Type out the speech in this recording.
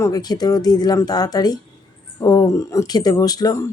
ওকে খেতেও দিয়ে দিলাম তাড়াতাড়ি, ও খেতে বসলো।